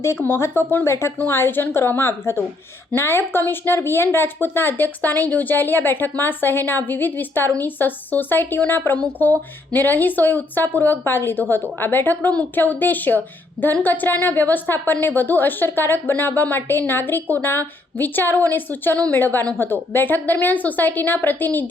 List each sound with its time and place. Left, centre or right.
0.0 s a woman's voice: left